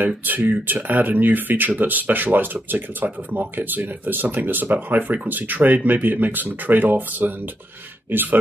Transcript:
to add a new feature that's specialized to a particular type of market. So, if there's something that's about high frequency trade, maybe it makes some trade-offs and is